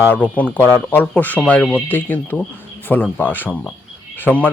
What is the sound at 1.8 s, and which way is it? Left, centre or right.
Speech, left.